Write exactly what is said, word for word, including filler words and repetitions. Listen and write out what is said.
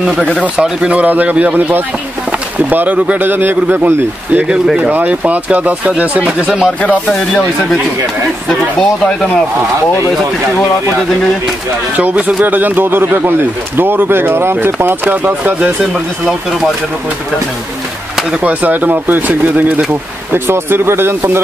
रुपये के। देखो साड़ी पिन और आ जाएगा भैया अपने पास, ये बारह रुपये डजन, एक रुपये ओनली, एक एक रुपये का। हाँ, ये पाँच का दस का जैसे जैसे मार्केट आपका एरिया वैसे बेचो। देखो बहुत आइटम है आपको, बहुत ऐसे टिक्की और आपको दे देंगे। ये चौबीस रुपये डजन, दो दो रुपये ओनली, दो रुपये का आराम से पाँच का दस का जैसे मर्जी से लाओ करो, मार्केट में कोई दिक्कत नहीं। ये देखो ऐसा आइटम आपको एक से एक दे देंगे। देखो एक सौ अस्सी रुपये डजन, पंद्रह।